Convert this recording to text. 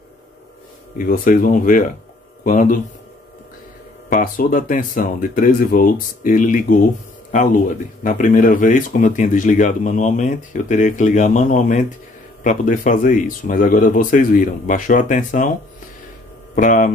E vocês vão ver, ó, quando passou da tensão de 13 volts, ele ligou a load. Na primeira vez, como eu tinha desligado manualmente, eu teria que ligar manualmente para poder fazer isso. Mas agora vocês viram, baixou a tensão para